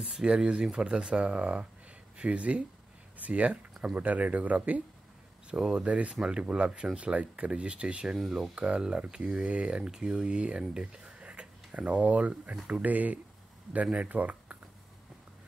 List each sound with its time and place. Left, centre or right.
0.0 s speech: centre; by 4.8 s right
5.5 s speech: centre
8.1 s speech: centre
8.5 s speech: right